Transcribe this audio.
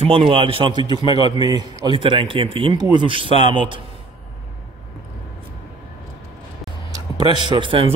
Manuálisan tudjuk megadni a literenkénti impulzus számot. A pressure.